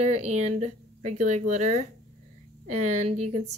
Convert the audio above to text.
And regular glitter, and you can see.